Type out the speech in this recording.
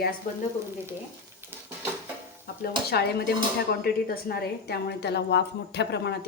Gas बंद करून देते. आपलं शाळेमध्ये मोठ्या क्वांटिटीत असणार आहे, त्यामुळे त्याला वाफ मोठ्या प्रमाणात.